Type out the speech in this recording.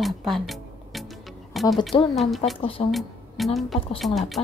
Apa betul 6408?